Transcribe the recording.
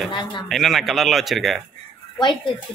என்னென்ன கலர்லாம் வச்சிருக்க? ஒயிட்.